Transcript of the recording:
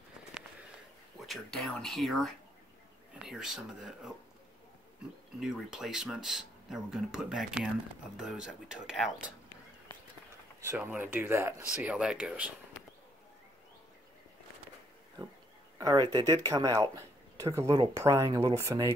which are down here. And here's some of the new replacements that we're going to put back in of those that we took out. So I'm going to do that and see how that goes. All right, they did come out. Took a little prying, a little finagling.